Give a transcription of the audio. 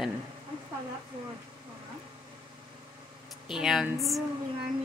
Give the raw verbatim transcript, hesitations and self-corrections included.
I saw that for And really.